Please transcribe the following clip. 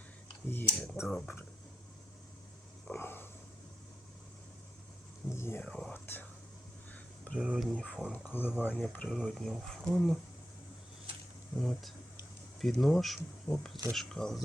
Є, добре. Є, от. Природній фон, коливання природнього фону. От. Підношу, оп, зашкал.